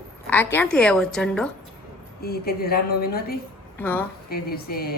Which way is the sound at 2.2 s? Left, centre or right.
Left.